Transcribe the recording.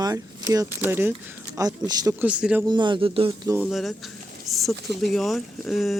Fiyatları 69 lira. Bunlar da dörtlü olarak satılıyor.